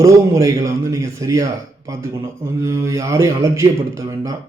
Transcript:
உறவு முறைகளை வந்து நீங்கள் சரியாக பார்த்துக்கணும். யாரையும் அலட்சியப்படுத்த வேண்டாம்.